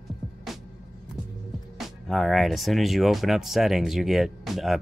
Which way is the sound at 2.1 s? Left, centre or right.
Centre.